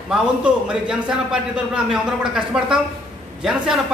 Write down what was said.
మా వంతు మరి జనసేన పార్టీ తరఫున మేమందరం కూడా కష్టపడతాం. జనసేన.